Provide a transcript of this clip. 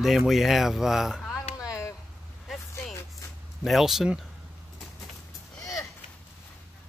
Then we have I don't know. That stinks. Nelson.